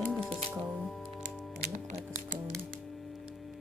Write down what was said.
Think it's a skull. It look like a skull.